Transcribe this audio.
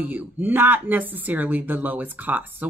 not necessarily the lowest cost. So